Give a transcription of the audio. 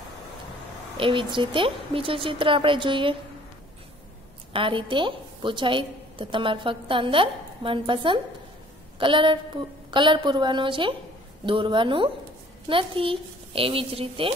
એવી જ રીતે બીજું ચિત્ર આપણે જોઈએ. આ રીતે પૂછાય તો તમારે ફક્ત અંદર મનપસંદ કલર પૂરવાનો છે, દોરવાનું નથી. એવી જ રીતે.